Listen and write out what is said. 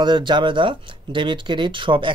আমাদের জাবেদা debit credit সব।